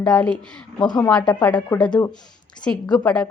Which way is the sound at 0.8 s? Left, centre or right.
Centre.